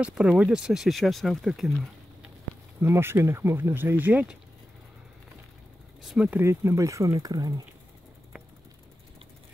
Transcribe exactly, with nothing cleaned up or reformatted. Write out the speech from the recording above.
Проводится сейчас автокино. На машинах можно заезжать, смотреть на большом экране.